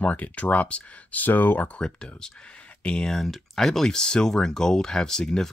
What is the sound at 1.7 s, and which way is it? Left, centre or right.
Speech, centre.